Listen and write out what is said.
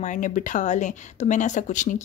Mind में बिठा लें, तो मैंने ऐसा कुछ नहीं किया।